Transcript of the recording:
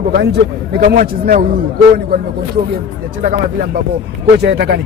Kutoka nje nikaamua nicheze naye huyu. Kwa hiyo nilikuwa nimecontrol game, sijacheza kama vile ambavyo kocha anataka.